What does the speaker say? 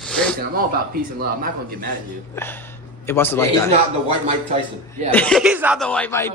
Grayson, I'm all about peace and love. I'm not going to get mad at you. It wasn't like that. He's not the white Mike Tyson. Yeah. He's not the white Mike